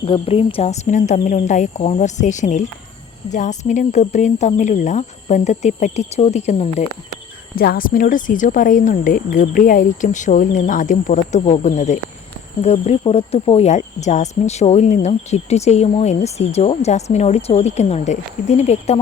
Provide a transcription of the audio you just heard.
ഗബ്രിയും ജാസ്മിനും തമ്മിലുണ്ടായ കോൺവെർസേഷനിൽ ജാസ്മിനും ഗബ്രിയും തമ്മിലുള്ള ബന്ധത്തെപ്പറ്റി ചോദിക്കുന്നുണ്ട്. ജാസ്മിനോട് സിജോ പറയുന്നുണ്ട്, ഗബ്രി ആയിരിക്കും ഷോയിൽ നിന്ന് ആദ്യം പുറത്തു പോകുന്നത്. ഗബ്രി പുറത്തു പോയാൽ ജാസ്മിൻ ഷോയിൽ നിന്നും ക്വിറ്റ് ചെയ്യുമോ എന്ന് സിജോ ജാസ്മിനോട് ചോദിക്കുന്നുണ്ട്. ഇതിന് വ്യക്തമായ.